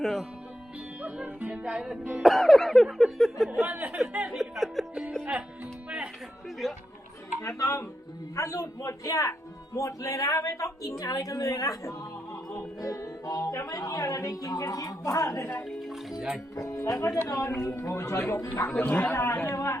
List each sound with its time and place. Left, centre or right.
0.0 s speech: centre
1.0 s speech: right
2.2 s speech: centre
3.7 s speech: right
4.4 s music: centre
6.6 s speech: centre
7.4 s a woman's voice: left
15.8 s speech: centre
16.6 s speech: left
18.8 s a man's voice: left
19.1 s a man's voice: left
19.5 s speech: left